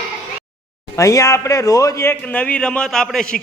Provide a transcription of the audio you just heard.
અહીંયા આપણે રોજ એક નવી રમત આપણે શીખ.